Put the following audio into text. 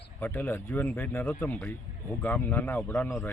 પટેલ હરજીવનભાઈ નરોત્તમભાઈ, હું ગામ નાના અબડાનો.